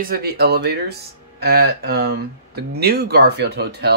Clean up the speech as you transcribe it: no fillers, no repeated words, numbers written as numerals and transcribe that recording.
These are the elevators at the new Garfield Hotel.